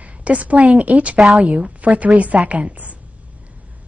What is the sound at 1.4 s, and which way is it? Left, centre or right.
A woman's voice, right.